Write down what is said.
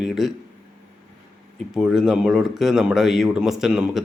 വീട് ഇപ്പോഴും നമ്മളോട് നമ്മുടെ ഈ ഉടമസ്ഥൻ നമുക്ക്.